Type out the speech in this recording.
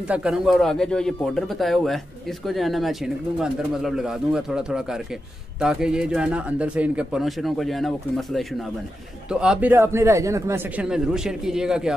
तक करूँगा। और आगे जो ये पाउडर बताया हुआ है इसको जो है ना मैं छिड़क दूंगा अंदर, मतलब लगा दूंगा थोड़ा थोड़ा करके, ताकि ये जो है ना अंदर से इनके परों शरों को जो है ना वो कोई मसला इशू ना बने। तो आप भी अपनी राय जो है कमेंट सेक्शन में ज़रूर शेयर कीजिएगा कि।